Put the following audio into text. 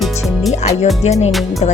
అనిపించింది. అయోధ్య నేను ఇంతవరకు.